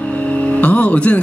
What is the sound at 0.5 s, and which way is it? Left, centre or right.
Music, left.